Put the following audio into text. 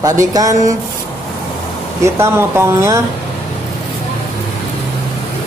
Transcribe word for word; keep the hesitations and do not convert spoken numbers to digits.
Tadi kan kita motongnya.